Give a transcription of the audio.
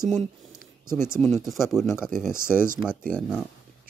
Timoun, mezanmi, timoun, nou te frape yo nan 96 maten an nan.